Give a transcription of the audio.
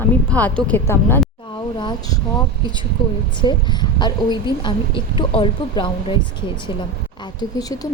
আমি ভাতও খেতাম না। তাও রাজ সব কিছু করেছে। আর ওই দিন আমি একটু অল্প ব্রাউন রাইস খেয়েছিলাম। এত কিছু তো।